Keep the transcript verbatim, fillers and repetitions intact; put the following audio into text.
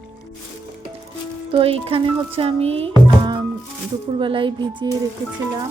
তো এইখানে হচ্ছে আমি দুপুরবেলায় ভিজিয়ে রেখেছিলাম।